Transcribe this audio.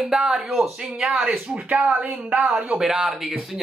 Calendario, segnare sul calendario. Berardi che segna.